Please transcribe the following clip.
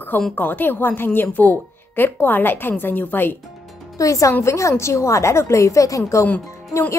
Không có thể hoàn thành nhiệm vụ, kết quả lại thành ra như vậy. Tuy rằng Vĩnh Hằng Chi Hỏa đã được lấy về thành công, nhưng